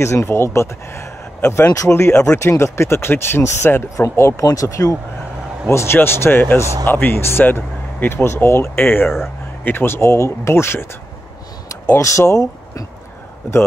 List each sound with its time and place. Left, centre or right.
0.0 s speech: left
1.7 s speech: left
5.7 s speech: left
11.9 s speech: left